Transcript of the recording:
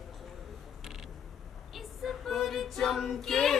इस परचम के।